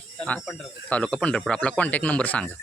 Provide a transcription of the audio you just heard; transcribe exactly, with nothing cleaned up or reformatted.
तालुका पंढरपूर. तालुका पंढरपूर. आपला contact number सांगा.